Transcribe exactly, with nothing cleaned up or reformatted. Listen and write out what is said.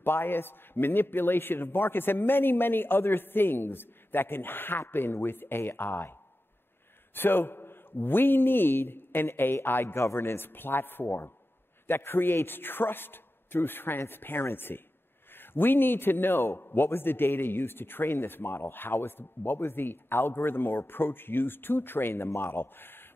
Bias, manipulation of markets, and many, many other things that can happen with A I. So we need an A I governance platform that creates trust through transparency. We need to know what was the data used to train this model, how was the, what was the algorithm or approach used to train the model.